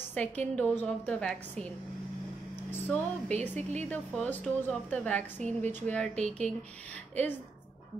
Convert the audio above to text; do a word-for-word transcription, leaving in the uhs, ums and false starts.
Second dose of the vaccine. So basically the first dose of the vaccine which we are taking is